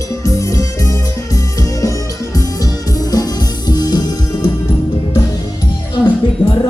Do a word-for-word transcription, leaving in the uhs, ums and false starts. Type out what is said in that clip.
อ่ะปิด